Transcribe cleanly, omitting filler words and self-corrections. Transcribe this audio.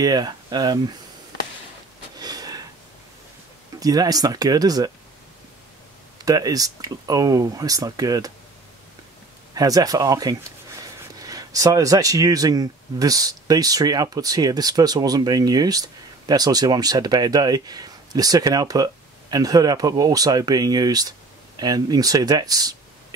Yeah, yeah, that's not good, is it? That is, oh, it's not good. How's that for arcing? So I was actually using these three outputs here. This first one wasn't being used. That's obviously the one which had the bad day. The second output and the third output were also being used, and you can see that's